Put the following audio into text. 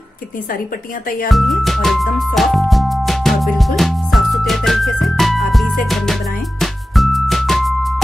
कितनी सारी पट्टियां तैयार हुई हैं और एकदम सॉफ्ट और बिल्कुल साफ सुथरे तरीके से। आप भी इसे घर में बनाएं।